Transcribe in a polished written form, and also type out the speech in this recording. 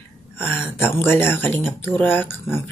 Taong Gala, Kalingap Turak, Ma'am.